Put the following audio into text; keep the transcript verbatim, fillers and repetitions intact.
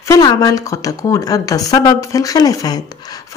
في العمل قد تكون أنت السبب في الخلافات.